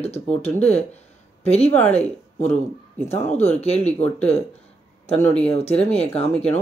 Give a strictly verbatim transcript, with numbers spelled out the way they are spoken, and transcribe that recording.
எடுத்து போட்டுண்டு பெரிவாளை ஒரு ஏதாவது ஒரு கேள்வி போட்டு தன்னுடைய திறமையை காமிக்கணும்.